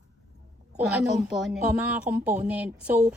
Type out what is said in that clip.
Kung Mga ano component. O mga component. So,